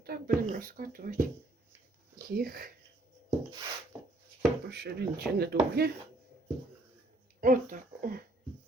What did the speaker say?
Так будемо розкатувати їх по ширині, чи не довгі. Отак. О.